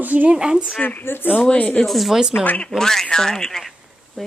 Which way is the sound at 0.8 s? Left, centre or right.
Left.